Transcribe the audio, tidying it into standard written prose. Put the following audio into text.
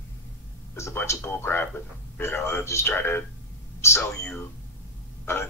There's a bunch of bullcrap, and, you know, they'll just try to sell you a